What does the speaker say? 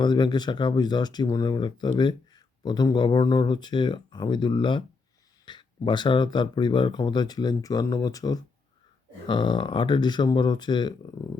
বাংলাদেশ ব্যাংকের শাখা অফিস 10টি, মনে রাখতে হবে। প্রথম গভর্নর হচ্ছে হামিদুল্লাহ বাশার, তার পরিবার ক্ষমতায় ছিলেন 54 বছর। 8ই ডিসেম্বর হচ্ছে।